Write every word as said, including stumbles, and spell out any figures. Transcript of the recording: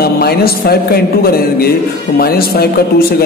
Minus five का into करेंगे तो माइनस फाइव का टू से।